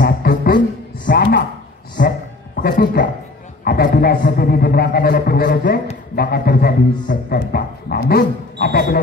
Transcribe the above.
Satu pun sama set ketiga. Apabila set ini dimenangkan oleh Purworejo, maka terjadi set keempat. Namun apabila